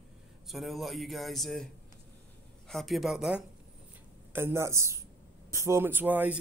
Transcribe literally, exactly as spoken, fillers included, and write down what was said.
So I know a lot of you guys are happy about that. And that's performance wise.